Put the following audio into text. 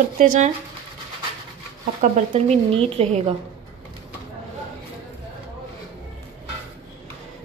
करते जाएं, आपका बर्तन भी नीट रहेगा।